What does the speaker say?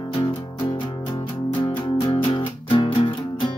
(no speech)